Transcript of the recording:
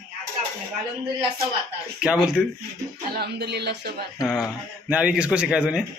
आता अपने को अल्हम्दुलिल्लाह सब आता है. क्या बोलते? अल्हम्दुलिल्लाह, सब आता. हाँ, नहीं, अभी किसको सिखाया तूने?